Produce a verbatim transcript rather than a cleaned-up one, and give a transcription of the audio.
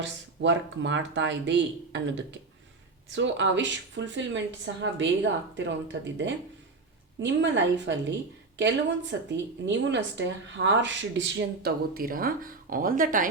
Work ಮಾಡ್ತಾ ಇದೆ ಅನ್ನೋದಕ್ಕೆ. ಸೊ ಆ ವಿಶ್ ಫುಲ್ಫಿಲ್ಮೆಂಟ್ ಸಹ ಬೇಗ ಆಗ್ತಿರೋವಂಥದ್ದಿದೆ. ನಿಮ್ಮ ಲೈಫಲ್ಲಿ ಕೆಲವೊಂದು ಸತಿ ನೀವು ಅಷ್ಟೇ harsh decision ತಗೋತೀರಾ all the time.